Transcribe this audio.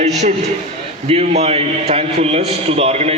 I should give my thankfulness to the organizers.